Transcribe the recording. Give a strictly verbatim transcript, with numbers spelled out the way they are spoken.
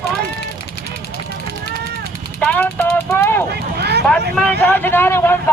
การต่อสู้ มันไม่ใช่ชนะในวัน